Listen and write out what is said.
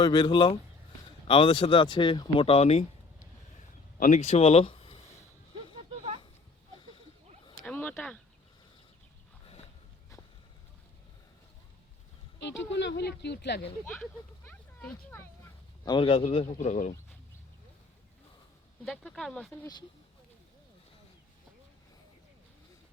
বের হলাম, আমাদের সাথে আছে মোটা অনি। অনেক কিছু বলো। আমি মোটা। এইটুকু না হলে কিউট লাগে না। আমার গাছের দেখো পুরো গরম। দেখ তো কার মাসেল বেশি।